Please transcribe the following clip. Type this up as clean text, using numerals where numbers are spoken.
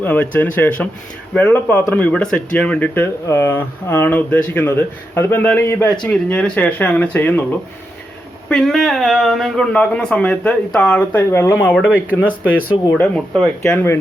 വെച്ചതിന് ശേഷം വെള്ളപ്പാത്രം ഇവിടെ സെറ്റ് ചെയ്യാൻ വേണ്ടിയിട്ട് ആണ് ഉദ്ദേശിക്കുന്നത്. അതിപ്പോൾ എന്തായാലും ഈ ബാച്ച് വിരിഞ്ഞതിന് ശേഷമേ അങ്ങനെ ചെയ്യുന്നുള്ളൂ. പിന്നെ നിങ്ങൾക്ക് ഉണ്ടാക്കുന്ന സമയത്ത് ഈ താഴത്തെ വെള്ളം അവിടെ വെക്കുന്ന സ്പേസ് കൂടെ മുട്ട വയ്ക്കാൻ വേണ്ടി.